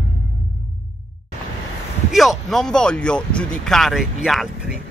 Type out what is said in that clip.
Io non voglio giudicare gli altri.